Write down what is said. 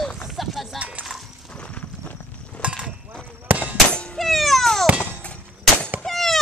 Suckers up. Kill! Kill!